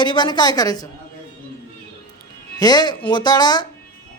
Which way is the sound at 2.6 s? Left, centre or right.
Centre.